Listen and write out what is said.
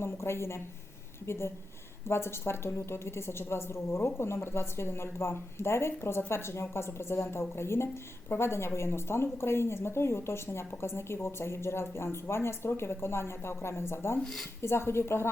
України від 24 лютого 2022 року номер 21029 про затвердження указу Президента України про введення воєнного стану в Україні з метою уточнення показників обсягів джерел фінансування, строків виконання та окремих завдань і заходів програми.